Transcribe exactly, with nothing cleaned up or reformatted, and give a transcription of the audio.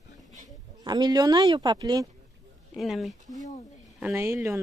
Ами лёна ё поплин? Инами. Анаи лён.